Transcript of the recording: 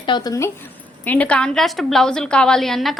అవుతుంది. And contrast బ్లౌజులు కావాలి అన్న.